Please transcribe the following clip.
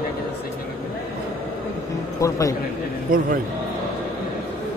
4-5. 4-5.